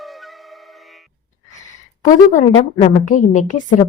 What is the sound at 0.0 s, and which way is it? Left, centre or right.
Music, centre.